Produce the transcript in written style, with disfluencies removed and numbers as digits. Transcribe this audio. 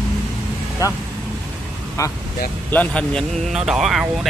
Đó. Hả? Lên hình nhìn nó đỏ au.